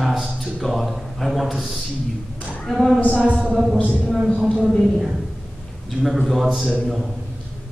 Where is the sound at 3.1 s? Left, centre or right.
Right.